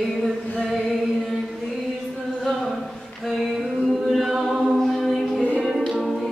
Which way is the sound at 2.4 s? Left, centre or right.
Centre.